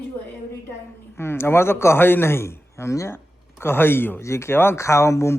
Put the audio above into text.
જ હોય એવરી ટાઈમની. અમારે તો કહી નહીં, સમજ્યા? કહૈયો જે કહેવાય ખાવામાં બૂમ.